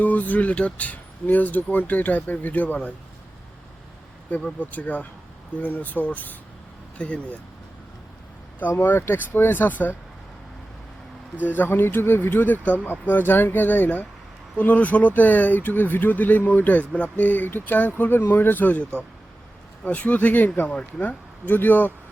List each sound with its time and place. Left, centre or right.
0.0 s speech: left
4.6 s speech: left
9.0 s speech: left
11.4 s speech: left
21.4 s speech: left